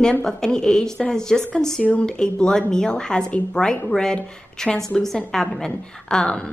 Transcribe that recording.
Nymph of any age that has just consumed a blood meal has a bright red translucent abdomen.